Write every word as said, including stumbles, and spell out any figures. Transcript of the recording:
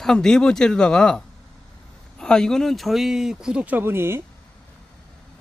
다음 네 번째로다가, 아, 이거는 저희 구독자분이.